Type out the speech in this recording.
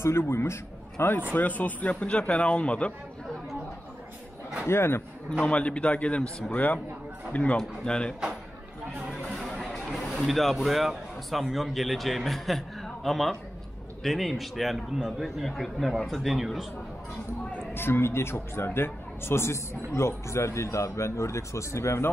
Usulü buymuş. Ha, soya soslu yapınca fena olmadı. Yani normalde bir daha gelir misin buraya? Bilmiyorum. Yani bir daha buraya sanmıyorum geleceğimi. Ama deneyim işte, yani bunun adı iyi kötü ne varsa deniyoruz. Şu midye çok güzeldi. Sosis yok, güzel değildi abi. Ben ördek sosisini beğenmedim.